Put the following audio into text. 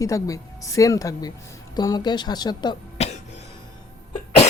কী থাকবে? সেম থাকবে। তো আমাকে 7 7টা।